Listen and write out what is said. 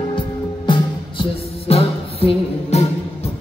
Just not feeling.